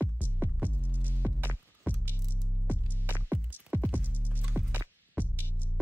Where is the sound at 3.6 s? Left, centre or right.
Right.